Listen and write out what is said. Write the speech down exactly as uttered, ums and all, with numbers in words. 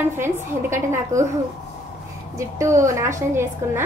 Friends, ఎందుకంటే నాకు జుట్టు నాశనం చేసుకున్నా.